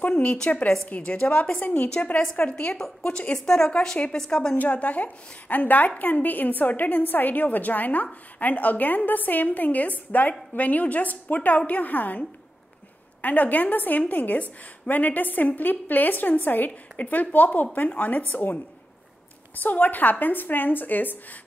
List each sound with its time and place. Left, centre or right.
0.1 s a woman's voice: left
1.8 s a woman's voice: left
4.6 s a woman's voice: left